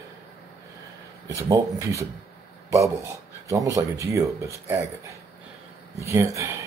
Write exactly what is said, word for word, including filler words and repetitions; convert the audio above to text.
It's a molten piece of bubble. It's almost like a geode, but it's agate. You can't.